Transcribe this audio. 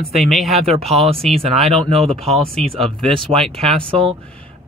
They may have their policies, and I don't know the policies of this White Castle.